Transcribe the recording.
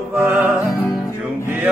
Se um dia.